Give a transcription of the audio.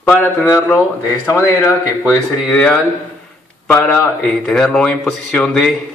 Para tenerlo de esta manera, que puede ser ideal para tenerlo en posición de